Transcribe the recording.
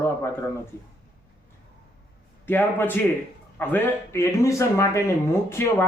મળવાપાત્ર નથી. ત્યાર પછી હવે એડમિશન માટેની મુખ્ય વાત.